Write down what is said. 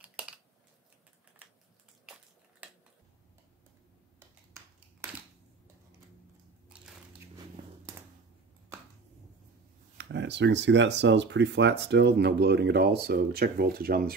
All right, so we can see that cell's pretty flat still, no bloating at all. So we'll check voltage on this